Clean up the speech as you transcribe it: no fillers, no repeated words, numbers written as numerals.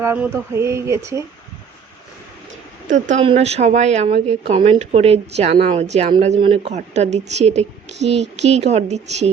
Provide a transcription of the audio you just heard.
মতো হয়েই গেছে। তো তোমরা সবাই আমাকে কমেন্ট করে জানাও যে আমরা যে মানে ঘরটা দিচ্ছি এটা কি কি ঘর দিচ্ছি।